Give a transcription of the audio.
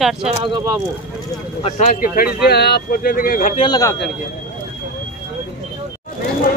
बाबू 28 के खरीदे हैं, आपको दे देंगे घटे लगा करके।